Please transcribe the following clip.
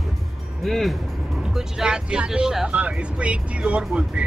गुजरात की डिश है। हाँ, इसको एक चीज और बोलते हैं।